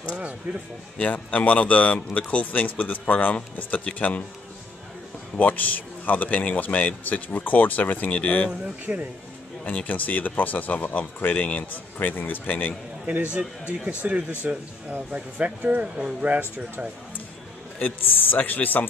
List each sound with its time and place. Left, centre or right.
0.5 s speech: right
0.9 s a man's voice: left
5.4 s a man's voice: left
8.9 s speech: right
9.7 s a man's voice: left
13.0 s speech: right
16.0 s speech: centre
16.3 s speech: right
17.8 s a man's voice: left